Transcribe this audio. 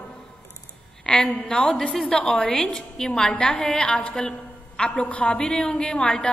And now this is the orange. ये माल्टा है, आजकल आप लोग खा भी रहे होंगे माल्टा।